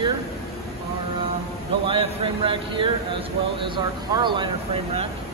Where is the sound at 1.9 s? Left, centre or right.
Centre.